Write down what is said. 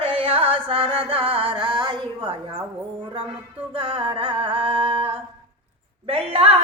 ಸರದಾರ, ಇವ ಯಾವೂರ ಮುತ್ತುಗಾರ. ಬೆಳ್ಳ.